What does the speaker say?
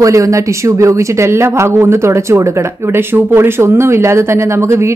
പോലെ ഒന്ന് ടിഷ്യൂ ഉപയോഗിച്ചിട്ട് എല്ലാ ഭാഗവും ഒന്ന് തുടച്ചു കൊടുക്കണം. ഇവിടെ ഷൂ പോളിഷ് ഒന്നുമില്ലാതെ തന്നെ നമുക്ക്